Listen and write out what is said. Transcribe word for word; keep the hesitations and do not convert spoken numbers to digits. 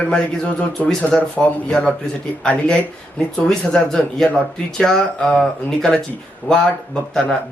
माहिती की जवळजवळ चोवीस हजार फॉर्म या लॉटरीसाठी आलेले आहेत आणि चोवीस हजार जण या लॉटरीच्या अ, निकालाची वाट बघताना.